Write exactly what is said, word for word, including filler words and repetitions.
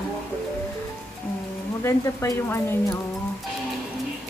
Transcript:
Oh, maganda pa yung ano niya, oh.